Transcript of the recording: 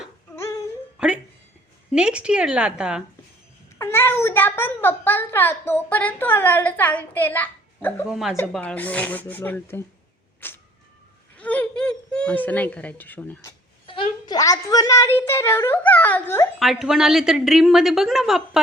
अरे, नेक्स्ट इयरला आता. नाही, उद्या पण बाप्पाच राहतो. परत तुम्हाला सांगते ना. अगं माझं बाळ गं, उगाच बोलते. असं नाही करायचं सोन्या. आठवण आली तर रडू का अजून? आठवण आली तर ड्रीम मध्ये बघ ना बाप्पा.